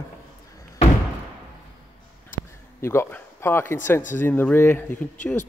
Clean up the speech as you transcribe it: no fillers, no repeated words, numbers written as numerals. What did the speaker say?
You've got parking sensors in the rear. You can just